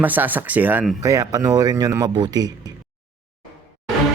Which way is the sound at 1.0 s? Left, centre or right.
Right.